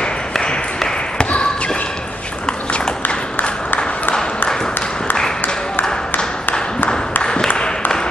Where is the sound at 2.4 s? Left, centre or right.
Left.